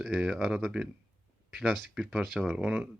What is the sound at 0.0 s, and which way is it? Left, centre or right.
Speech, centre.